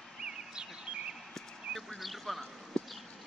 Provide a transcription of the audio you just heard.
இப்படி நின்றுப்பானா?